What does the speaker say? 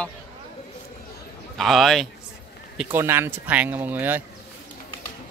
Trời ơi, đi Conan xếp hàng rồi mọi người ơi.